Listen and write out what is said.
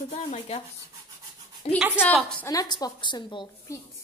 Them, I guess. An Pizza. Xbox symbol. Pizza.